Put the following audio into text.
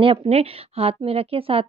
ने अपने हाथ में रखे। साथ।